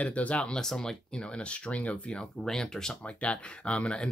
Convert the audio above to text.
Edit those out unless I'm like, in a string of, rant or something like that. And I end